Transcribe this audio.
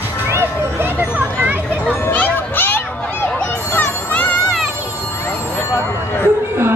Dit is van mij, dit is van mij.